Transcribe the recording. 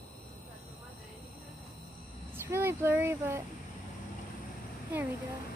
It's really blurry, but there we go.